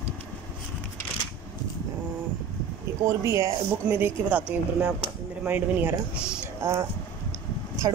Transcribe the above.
एक और भी है, बुक में देख के बताती हूँ, पर मैं आपको, मेरे माइंड में नहीं आ रहा। थर्ड।